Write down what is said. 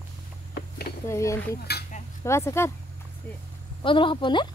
Se ve bien rico. ¿Lo vas a sacar? Sí. ¿Cuándo lo vas a poner?